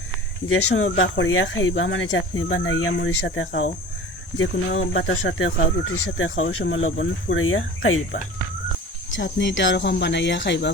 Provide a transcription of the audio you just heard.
যে সময় বাখরিয়া খাইবা, মানে চাটনি বানাইয়া মুড়ির সাথে খাও, যে কোনো ভাতের সাথে খাও, রুটির সাথে খাও, ওই সময় লবণ ফুরাইয়া খাইবা। চাটনিটা ওরকম বানাইয়া খাইবা।